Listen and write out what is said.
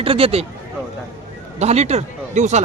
Litre देते? हो. 10 litre दिवसाला.